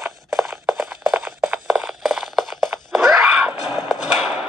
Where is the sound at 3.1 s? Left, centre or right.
Centre.